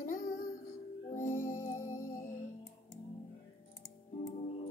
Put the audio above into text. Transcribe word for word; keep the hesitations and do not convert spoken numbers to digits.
Away.